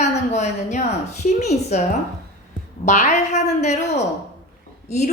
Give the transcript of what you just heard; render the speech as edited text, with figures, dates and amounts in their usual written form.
거에는요, 힘이 있어요. 말하는 대로.